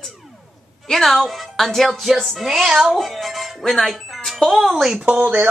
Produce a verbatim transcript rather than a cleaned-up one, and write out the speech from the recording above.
You know, until just now, when I totally pulled it.